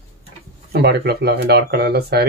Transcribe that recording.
பாடி ஃபுல்லாக ஃபுல்லாகவே டார்க் கலரில் சாரி.